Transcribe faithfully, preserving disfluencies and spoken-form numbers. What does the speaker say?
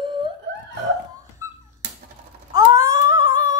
Oh!